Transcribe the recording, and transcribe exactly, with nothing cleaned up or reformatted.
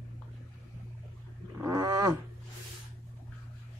Mm.